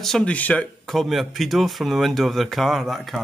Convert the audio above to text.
Somebody called me a pedo from the window of their car, that car.